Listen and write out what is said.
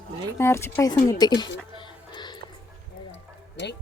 നേർച്ച പായസം കിട്ടി.